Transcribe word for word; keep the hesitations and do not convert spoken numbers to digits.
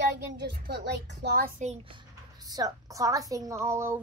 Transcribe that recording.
I can just put like clothing, so clothing all over.